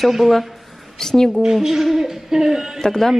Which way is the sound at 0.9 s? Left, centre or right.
Centre.